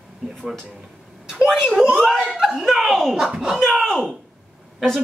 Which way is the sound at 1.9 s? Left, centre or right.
Centre.